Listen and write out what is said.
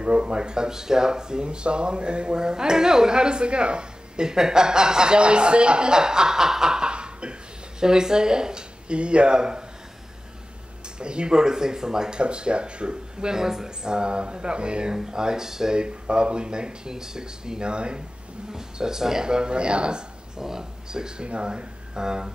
Wrote my Cub Scout theme song anywhere? I don't know. How does it go? Shall we sing it? Shall we sing it? He wrote a thing for my Cub Scout troop. When was this? About what year? I'd say probably 1969. Does that sound about right? Yeah, that's 69.